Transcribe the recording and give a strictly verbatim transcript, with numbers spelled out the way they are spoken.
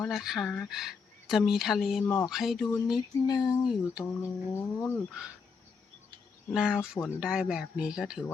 นะคะ จะมีทะเลหมอกให้ดูนิดนึงอยู่ตรงนู้น หน้าฝนได้แบบนี้ก็ถือว่า